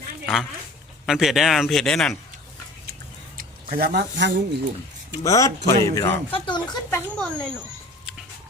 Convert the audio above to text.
อ่ะมันเผ็ดแน่นอนมันเผ็ดแน่นอน ขยับมาทางลุงอีกลุง เบิร์ดพอดีพี่น้อง การ์ตูนขึ้นไปข้างบนเลยเหรอ?